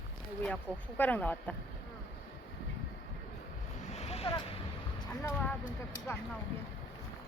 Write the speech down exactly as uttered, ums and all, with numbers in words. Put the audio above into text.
아이고, 야꼭 손가락 나왔다. 손가락 잘 나와. 그러니까 그거 안 나오게.